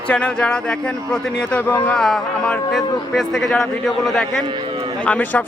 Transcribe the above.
Channel যারা দেখেন প্রতিনিয়ত এবং আমার ফেসবুক পেজ থেকে যারা ভিডিওগুলো দেখেন, আমি সব।